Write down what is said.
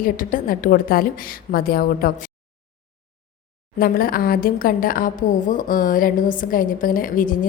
ഇട്ടിട്ട് നട്ടു കൊടുത്താലും മതിയാവും കേട്ടോ. നമ്മൾ ആദ്യം കണ്ട ആ പൂവ് 2 ദിവസം കഴിഞ്ഞപ്പോൾ ഇങ്ങനെ വിരിഞ്ഞ്.